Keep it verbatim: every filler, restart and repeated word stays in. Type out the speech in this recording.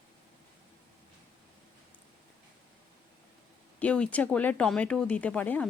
কেউ ইচ্ছা করলে টমেটোও দিতে পারে।